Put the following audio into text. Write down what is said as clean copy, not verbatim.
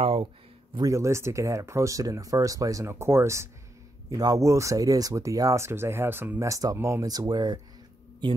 How realistic it had approached it in the first place. And of course, I will say this with the Oscars, they have some messed up moments where,